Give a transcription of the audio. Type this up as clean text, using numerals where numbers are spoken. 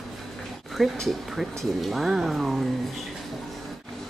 Pretty, pretty lounge.